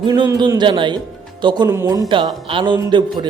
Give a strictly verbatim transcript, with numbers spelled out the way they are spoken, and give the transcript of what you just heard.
অভিনন্দন জানায়, তখন মনটা আনন্দে ভরে।